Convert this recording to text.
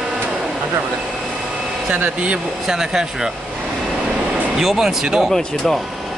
看这边来，现在第一步，现在开始，油泵启动。油泵启动。